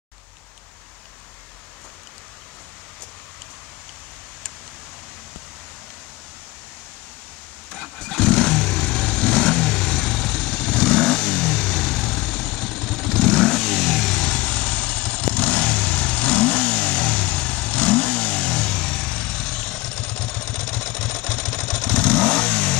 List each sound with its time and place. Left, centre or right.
7.7 s vehicle: centre
14.3 s vehicle: left